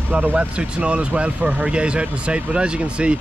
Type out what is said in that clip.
A lot of wetsuits and all as well for her guys out on site. But as you can see,